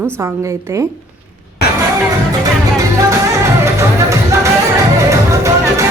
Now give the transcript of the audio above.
Song అయితే.